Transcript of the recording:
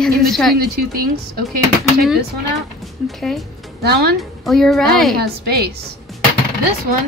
In between the two things. Okay, check this one out. Okay. That one? Oh, you're right. That one has space. This one.